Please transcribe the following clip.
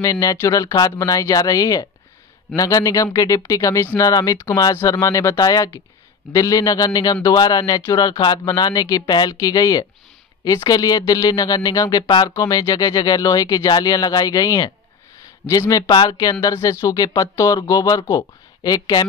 में नेचुरल खाद बनाई जा रही है। नगर निगम के डिप्टी कमिश्नर अमित कुमार शर्मा ने बताया कि दिल्ली नगर निगम द्वारा नेचुरल खाद बनाने की पहल की गई है। इसके लिए दिल्ली नगर निगम के पार्कों में जगह जगह लोहे की जालियां लगाई गई हैं, जिसमें पार्क के अंदर से सूखे पत्तों और गोबर को एक।